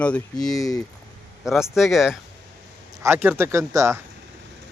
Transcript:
ಅದು ಈ ರಸ್ತೆಗೆ ಹಾಕಿರ್ತಕ್ಕಂಥ.